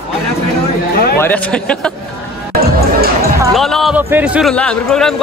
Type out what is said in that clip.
भइरहेको छैन। ल ल अब फेरि सुरु होला हाम्रो प्रोग्राम।